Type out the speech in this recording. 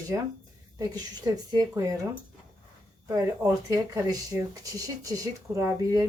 Belki şu tepsiye koyarım. Böyle ortaya karışık çeşit çeşit kurabiyeler.